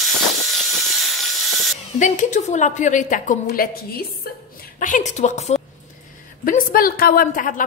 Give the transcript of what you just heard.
إذا كي تشوفوا la purée تاعكم ولات lisse راح تتوقفوا. بالنسبة للقوام تاع هاد.